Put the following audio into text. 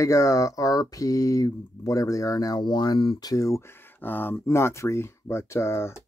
RP, whatever they are now, 1, 2, not 3, but